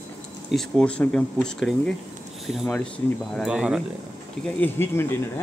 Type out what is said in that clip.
इस पोर्शन पे हम पुश करेंगे, फिर हमारी सिरिंज बाहर आ जाएगी। ठीक है, ये हीट मेंटेनर है।